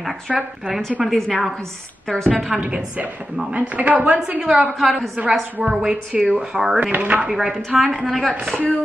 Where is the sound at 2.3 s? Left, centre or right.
Right.